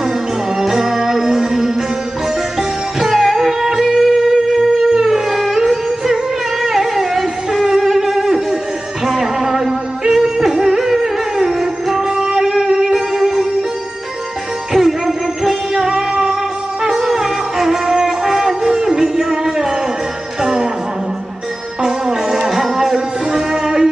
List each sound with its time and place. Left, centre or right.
0.6 s music: centre
3.0 s music: centre
4.9 s a sound: right
5.3 s music: centre
9.0 s yodeling: centre
14.7 s music: centre
17.8 s music: right
21.8 s music: centre